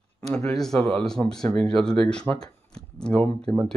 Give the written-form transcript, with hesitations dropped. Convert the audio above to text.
Vielleicht ist das alles noch ein bisschen wenig. Also der Geschmack, so, den man